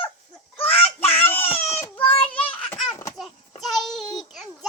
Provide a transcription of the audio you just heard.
কোথায় বলে আছে।